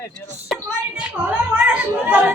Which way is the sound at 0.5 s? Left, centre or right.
Centre.